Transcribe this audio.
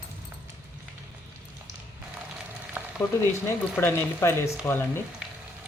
పొట్టు తీసిన గుప్పెడు ఎల్లిపాయలు వేసుకోవాలండి.